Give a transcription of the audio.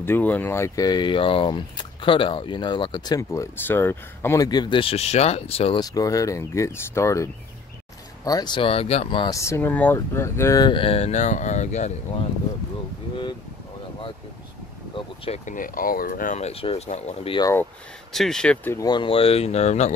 Doing like a cutout, you know, like a template. So I'm gonna give this a shot. So let's go ahead and get started. All right, so I got my center mark right there, and now I got it lined up real good. I like it. Just double checking it all around, make sure it's not going to be all too shifted one way. You know, I'm not